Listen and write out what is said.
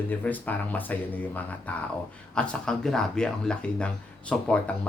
Universe, parang masaya na yung mga tao. At saka grabe ang laki ng suportang.